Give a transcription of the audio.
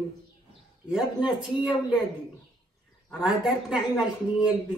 يا بناتي يا ولادي، راه دارت نعيمه الحنيه.